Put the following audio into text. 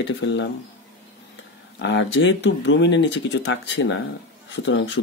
কেটে ফেললাম। আর যেহেতু ব্রোমিনের নিচে কিছু থাকছে না, সুতরাং শুধু